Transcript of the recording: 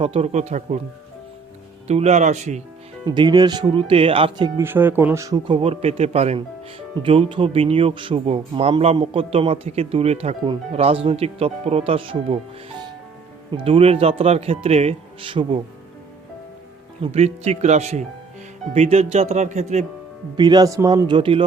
সতর্ক থাকুন। তুলা রাশি, দিনের শুরুতে আর্থিক বিষয়ে কোনো সুখবর পেতে পারেন। যৌথ বিনিয়োগ শুভ। মামলা মোকদ্দমা থেকে দূরে থাকুন। রাজনৈতিক তৎপরতা শুভ। দূরের যাত্রার ক্ষেত্রে শুভ। বৃশ্চিক রাশি, বিদেশ যাত্রার ক্ষেত্রে বিরাজমান জটিলতা।